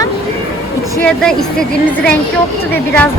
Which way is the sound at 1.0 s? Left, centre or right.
Centre.